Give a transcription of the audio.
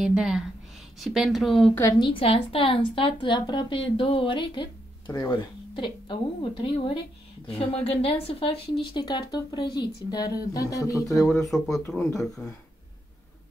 Da. Și pentru cărnița asta am stat aproape 2 ore, cât? 3 ore. 3 ore? Da. Și eu mă gândeam să fac și niște cartofi prăjiți, dar data viitoare. 3 ore să o pătrundă, că...